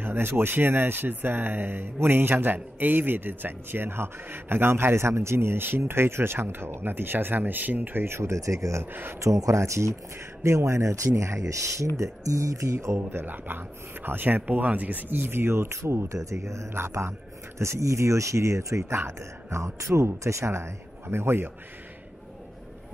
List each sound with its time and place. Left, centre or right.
0.0 s speech: right
10.4 s speech: right
12.7 s speech: right
15.8 s speech: right
17.6 s speech: right
18.9 s speech: right